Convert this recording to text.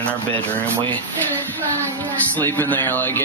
In our bedroom, we sleep in there like